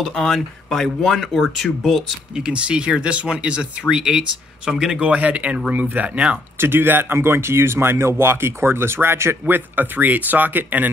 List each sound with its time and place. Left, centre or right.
0.0 s speech: centre
2.3 s speech: centre
5.0 s speech: centre
6.6 s speech: right
9.8 s speech: right